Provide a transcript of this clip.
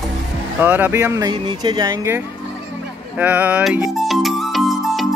और अभी हम नीचे जाएंगे।